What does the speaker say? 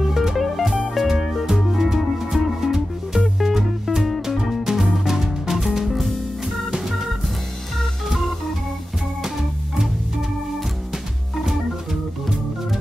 (no speech)